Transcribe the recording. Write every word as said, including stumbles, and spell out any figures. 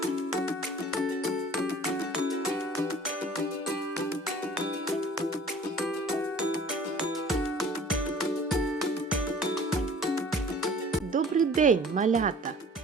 Добрий день, малята!